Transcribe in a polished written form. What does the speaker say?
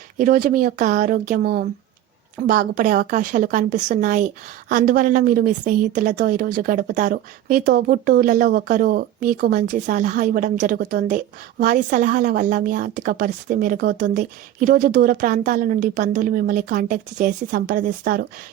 ఈరోజు మీ యొక్క ఆరోగ్యము బాగుపడే అవకాశాలు కనిపిస్తున్నాయి. అందువలన మీరు మీ స్నేహితులతో ఈరోజు గడుపుతారు. మీ తోబుట్టువులలో ఒకరు మీకు మంచి సలహా ఇవ్వడం జరుగుతుంది. వారి సలహాల వల్ల మీ ఆర్థిక పరిస్థితి మెరుగవుతుంది. ఈరోజు దూర ప్రాంతాల నుండి బంధువులు మిమ్మల్ని కాంటాక్ట్ చేసి సంప్రదిస్తారు.